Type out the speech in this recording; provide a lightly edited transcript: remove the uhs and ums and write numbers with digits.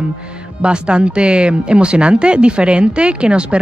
bastante emocionante, diferente, que nos